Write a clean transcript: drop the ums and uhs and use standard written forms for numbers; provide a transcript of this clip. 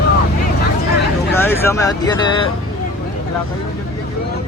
તો ગાઈસ, અમે અત્યારે.